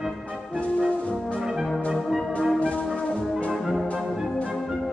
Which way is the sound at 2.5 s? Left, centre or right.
Left.